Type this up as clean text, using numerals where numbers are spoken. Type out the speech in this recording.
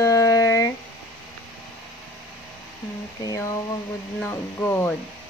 Kaya good na good.